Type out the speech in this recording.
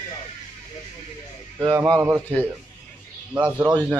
Ja, malo mrti, mrad zrođene.